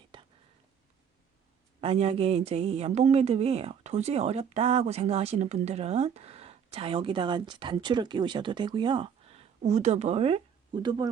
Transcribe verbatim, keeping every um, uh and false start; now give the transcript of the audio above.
만약에 이제 이 연봉 매듭이 도저히 어렵다고 생각하시는 분들은 자, 여기다가 이제 단추를 끼우셔도 되고요. 우드볼, 우드볼.